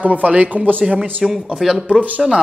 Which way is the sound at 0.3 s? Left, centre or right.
Right.